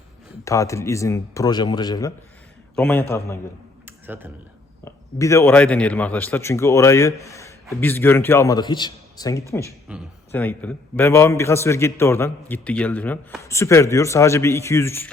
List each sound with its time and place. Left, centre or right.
0.4 s a man's voice: centre
2.7 s a man's voice: centre
3.8 s computer keyboard: centre
4.9 s a man's voice: centre